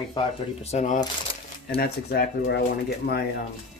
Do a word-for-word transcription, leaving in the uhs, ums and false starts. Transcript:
twenty-five, thirty percent off, and that's exactly where I want to get my um,